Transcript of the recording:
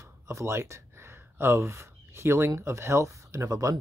of light, of healing, of health, and of abundance.